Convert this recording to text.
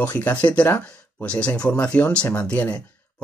etcétera, pues esa información se mantiene.